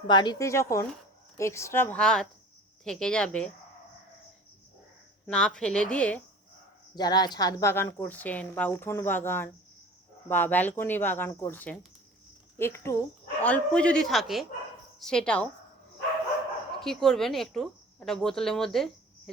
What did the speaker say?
বাড়িতে যখন এক্সট্রা ভাত থেকে যাবে, না ফেলে দিয়ে যারা ছাদ বাগান করছেন বা উঠোন বাগান বা ব্যালকনি বাগান করছেন, একটু অল্প যদি থাকে সেটাও কী করবেন, একটু একটা বোতলের মধ্যে।